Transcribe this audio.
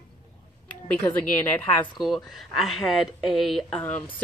Because again, at high school, I had a